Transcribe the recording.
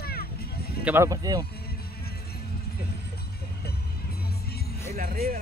¿Qué pasó, partido?